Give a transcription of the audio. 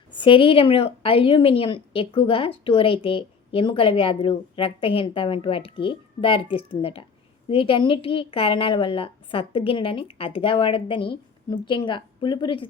శరీరంలో అల్యూమినియం ఎక్కువగా స్టోర్ అయితే ఎముకల వ్యాధులు, రక్తహీనత వంటి వాటికి దారితీస్తుందట. వీటన్నిటి కారణాల వల్ల సత్తు గిన్నెలని అతిగా వాడొద్దని, ముఖ్యంగా పులుపు రుచి.